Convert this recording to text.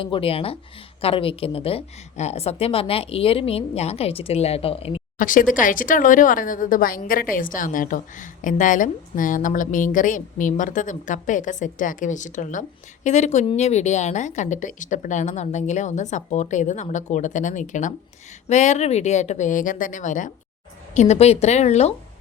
കൂടിയാണ് കറി വെക്കുന്നത്. സത്യം പറഞ്ഞാൽ ഈ ഒരു മീൻ ഞാൻ കഴിച്ചിട്ടില്ല കേട്ടോ. പക്ഷേ ഇത് കഴിച്ചിട്ടുള്ളവർ പറയുന്നത് ഇത് ഭയങ്കര ടേസ്റ്റാണ് കേട്ടോ. എന്തായാലും നമ്മൾ മീൻകറിയും മീൻ വറുത്തതും കപ്പയൊക്കെ സെറ്റാക്കി വെച്ചിട്ടുള്ളൂ. ഇതൊരു കുഞ്ഞു വീഡിയോ ആണ്. കണ്ടിട്ട് ഇഷ്ടപ്പെടുകയാണെന്നുണ്ടെങ്കിൽ ഒന്ന് സപ്പോർട്ട് ചെയ്ത് നമ്മുടെ കൂടെ തന്നെ നിൽക്കണം. വേറൊരു വീഡിയോ ആയിട്ട് വേഗം തന്നെ വരാം. ഇന്നിപ്പോൾ ഇത്രയേ ഉള്ളൂ.